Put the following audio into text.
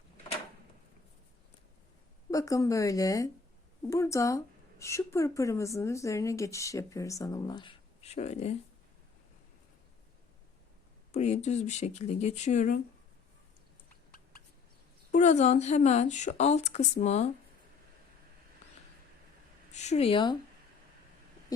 Bakın böyle. Burada şu pırpırımızın üzerine geçiş yapıyoruz hanımlar. Şöyle burayı düz bir şekilde geçiyorum. Buradan hemen şu alt kısma şuraya.